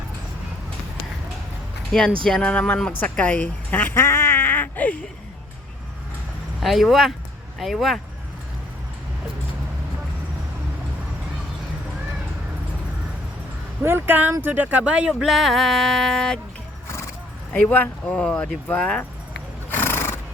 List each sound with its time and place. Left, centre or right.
1.9 s speech: centre
6.6 s a sound: centre
13.8 s speech: right
15.2 s a sound: centre
17.5 s speech: centre
19.7 s neigh: left